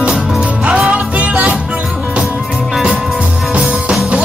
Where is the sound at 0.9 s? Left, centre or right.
Right.